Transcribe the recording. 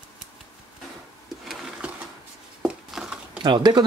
Alors dès qu'on